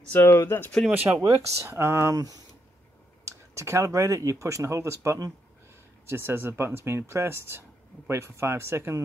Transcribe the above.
So that's pretty much how it works. To calibrate it, you push and hold this button. It just says the button's being pressed. Wait for 5 seconds.